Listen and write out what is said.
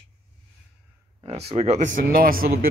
So we got this is a nice little bit.